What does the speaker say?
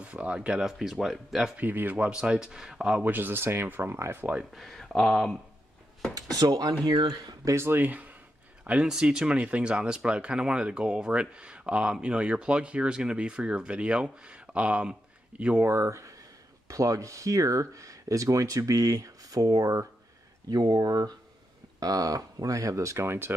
of GetFPV's website, which is the same from iFlight. So on here, basically, I didn't see too many things on this, but I kind of wanted to go over it. You know, your plug here is going to be for your video. Your plug here is going to be for your, what do I have this going to?